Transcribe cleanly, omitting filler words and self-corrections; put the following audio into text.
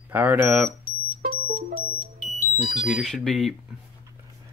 Power it up. Your computer should beep.